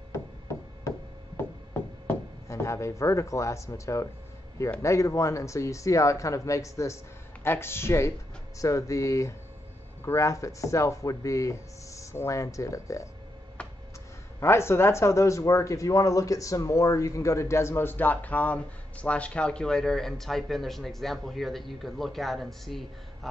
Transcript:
And have a vertical asymptote here at -1. And so you see how it kind of makes this X shape. So the graph itself would be slanted a bit. All right, so that's how those work. If you want to look at some more, you can go to desmos.com/calculator and type in. There's an example here that you could look at and see